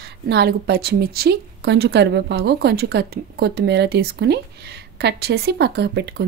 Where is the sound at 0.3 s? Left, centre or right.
Right.